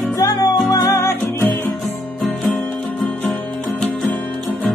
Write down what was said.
Don't know what it is.